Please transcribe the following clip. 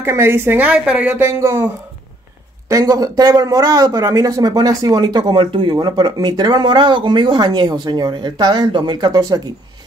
Que me dicen, ay, pero yo tengo trébol morado, pero a mí no se me pone así bonito como el tuyo. Bueno, pero mi trébol morado conmigo es añejo, señores. Él está desde el 2014 aquí.